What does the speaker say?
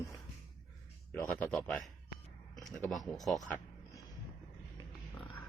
รอขั้นตอนต่อไป แล้วก็มาหัวข้อคัด